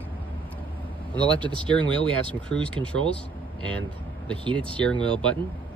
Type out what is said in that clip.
On the left of the steering wheel, we have some cruise controls and the heated steering wheel button.